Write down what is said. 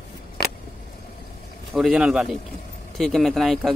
Original वाली की। ठीक है, मैं इतना ही।